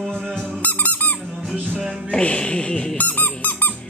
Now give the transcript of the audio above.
One else can understand me.